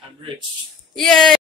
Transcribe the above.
I'm rich. Yay!